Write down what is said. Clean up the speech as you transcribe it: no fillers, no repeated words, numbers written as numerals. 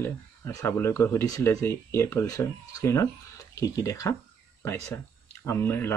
আৰু চাবলৈ গৈ সুধিছিলে যে এই প্ৰজেক্টৰ স্ক্ৰীণত কি কি দেখা পাইছা। আমাৰ।